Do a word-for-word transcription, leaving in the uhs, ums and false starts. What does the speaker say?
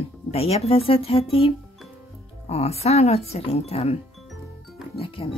Bejebb vezetheti a szálat, szerintem nekem.